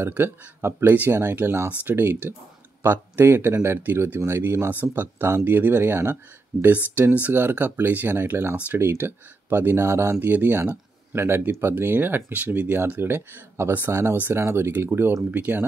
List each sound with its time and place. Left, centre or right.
0.1 s speech: right